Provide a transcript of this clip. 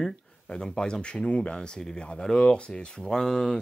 Donc par exemple chez nous, c'est les Vera Valor, c'est Souverain,